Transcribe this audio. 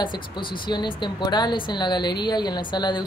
Las exposiciones temporales en la galería y en la sala de